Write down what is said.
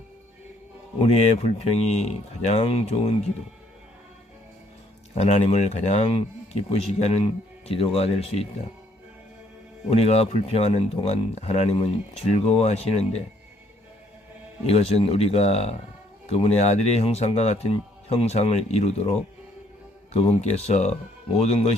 우리의 불평이 가장 좋은 기도, 하나님을 가장 기쁘시게 하는 기도가 될 수 있다. 우리가 불평하는 동안 하나님은 즐거워하시는데 이것은 우리가 그분의 아들의 형상과 같은 형상을 이루도록 그분께서 모든 것이